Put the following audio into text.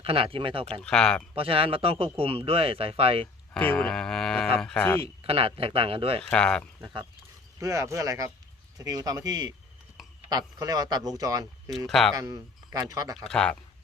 ขนาดที่ไม่เท่ากัน ครับ เพราะฉะนั้นมันต้องควบคุมด้วยสายไฟฟิวส์เนี่ยนะครับ ครับ ที่ขนาดแตกต่างกันด้วย ครับ นะครับ เพื่ออะไรครับฟิวส์ทำหน้าที่ตัดเขาเรียกว่าตัดวงจรคือ ครับ ป้องกันการช็อตนะครับ ครับ